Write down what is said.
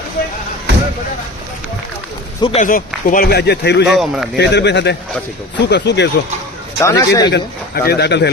શું કહેશો ગોપાલભાઈ, આજે થયેલું છે કહો હમણાં. ચૈતરભાઈ સાથે? પછી કહું. શું કહેશો? તાનાશાહી છે. આ કેસ દાખલ થયેલો.